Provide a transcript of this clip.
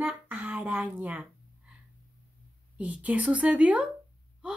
Araña. ¿Y qué sucedió?